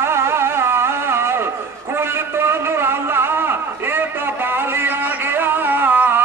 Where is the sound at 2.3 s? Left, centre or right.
Right.